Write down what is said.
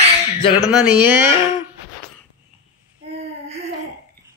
झगड़ना नहीं है।